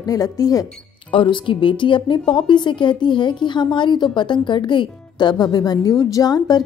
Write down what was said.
लगती है और उसकी बेटी अपने पॉपी से कहती है कि हमारी तो पतंग कट गई। तब अभिमन्यु जान पर।